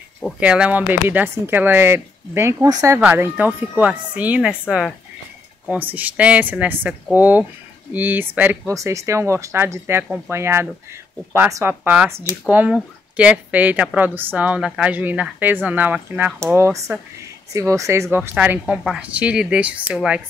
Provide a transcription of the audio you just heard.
Porque ela é uma bebida assim que ela é bem conservada. Então ficou assim, nessa consistência, nessa cor. E espero que vocês tenham gostado de ter acompanhado o passo a passo de como que é feita a produção da cajuína artesanal aqui na roça. Se vocês gostarem, compartilhe, deixe o seu like.